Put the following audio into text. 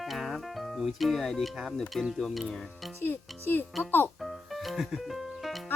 ครับ หนูชื่ออะไรดีครับ หนูเป็นตัวเมีย ชื่อโกโกะ